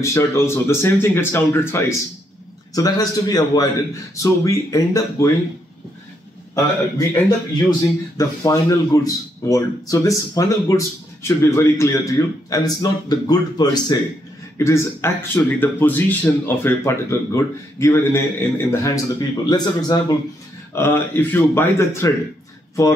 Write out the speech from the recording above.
Shirt also, the same thing gets counted thrice. So that has to be avoided. So we end up using the final goods word. So this final goods should be very clear to you, and it's not the good per se. It is actually the position of a particular good given in the hands of the people. Let's say, for example, if you buy the thread for